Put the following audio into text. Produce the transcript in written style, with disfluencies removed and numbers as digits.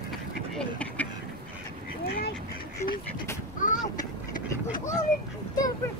They're like these. Oh.